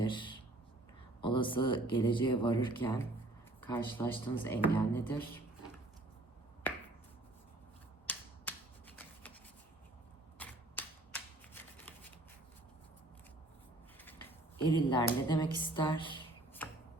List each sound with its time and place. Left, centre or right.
0.0 s a sound: centre
1.2 s speech: centre
6.6 s finger snapping: centre
8.0 s shuffling cards: centre
10.3 s typewriter: centre
14.0 s a sound: centre